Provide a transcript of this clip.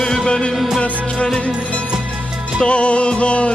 Benim meskenim dağlar.